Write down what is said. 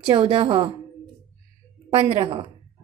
14, 15।